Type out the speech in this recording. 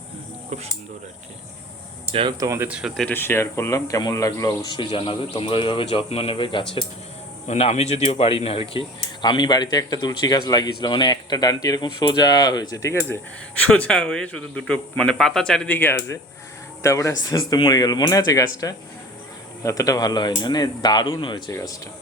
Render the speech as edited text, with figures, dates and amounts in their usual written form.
খুব সুন্দর আর কি। যাই হোক, তোমাদের সাথে এটা শেয়ার করলাম, কেমন লাগলো অবশ্যই জানাবে। তোমরা ওইভাবে যত্ন নেবে গাছের, মানে আমি যদিও পারি না আর কি। আমি বাড়িতে একটা তুলসী গাছ লাগিয়েছিলাম, মানে একটা ডান্টি এরকম সোজা হয়েছে, ঠিক আছে, সোজা হয়ে শুধু দুটো মানে পাতা চারিদিকে আছে, তারপরে আস্তে আস্তে মরে গেল। মনে আছে গাছটা এতটা ভালো হয়নি, মানে দারুণ হয়েছে গাছটা।